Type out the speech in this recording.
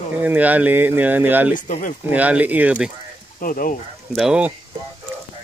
נראה לי אירדי. לא, דהור. דהור?